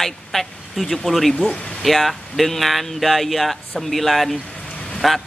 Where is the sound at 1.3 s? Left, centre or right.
Centre.